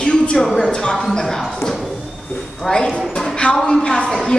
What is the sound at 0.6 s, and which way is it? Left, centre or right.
Speech, centre.